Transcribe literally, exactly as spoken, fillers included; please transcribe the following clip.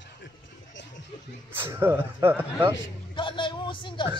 Kana iwe usinga.